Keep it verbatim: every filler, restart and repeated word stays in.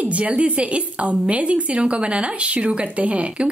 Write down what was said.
जल्दी से इस अमेजिंग सीरम को बनाना शुरू करते हैं, क्योंकि।